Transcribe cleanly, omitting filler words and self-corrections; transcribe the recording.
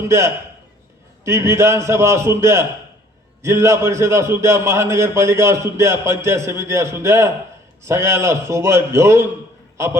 द्या, ती विधानसभा असून द्या, जिल्हा परिषद असू द्या, महानगरपालिका असू द्या, पंचायत समिती असू द्या, सगळ्याला सोबत घेऊन आपण.